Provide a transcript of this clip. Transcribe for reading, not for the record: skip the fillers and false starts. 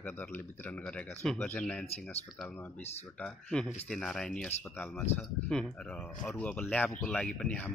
दरले वितरण गरेका छौँ। गजेन्द्र नारायण सिंह अस्पतालमा 20वटा, त्यस्तै नारायणी अस्पतालमा छ र अरू अब ल्याबको लागि पनि।